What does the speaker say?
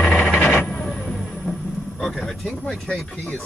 Okay, I think my KP is